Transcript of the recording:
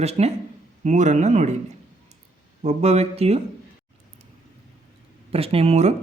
ಪ್ರಶ್ನೆ 3ನ್ನು ನೋಡಿ ಇಲ್ಲಿ. ಒಬ್ಬ ವ್ಯಕ್ತಿಯು, ಪ್ರಶ್ನೆ 3.